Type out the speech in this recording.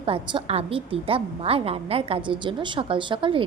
পাচ্ছ আমি, দিদা, মা রান্নার কাজের জন্য সকাল সকাল।